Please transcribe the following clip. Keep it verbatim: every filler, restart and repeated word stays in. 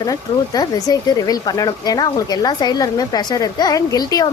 ட்ரூத்தை விஜய்க்கு ரிவீல் பண்ணணும். ஏன்னா அவங்களுக்கு எல்லா சைட்ல இருந்துமே ப்ரெஷர் இருக்கு. அண்ட் கில்ட்டியாக.